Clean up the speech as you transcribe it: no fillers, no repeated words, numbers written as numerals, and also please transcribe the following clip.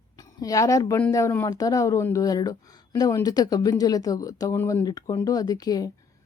ಯಾರ್ಯಾರು ಬಂದು ಅವ್ರು ಮಾಡ್ತಾರೋ ಅವರು ಒಂದು ಎರಡು, ಅಂದರೆ ಒಂದು ಜೊತೆ ಕಬ್ಬಿನ ಜೊಲ್ಲೆ ತೊಗೊಂಡು ಬಂದು ಇಟ್ಕೊಂಡು ಅದಕ್ಕೆ.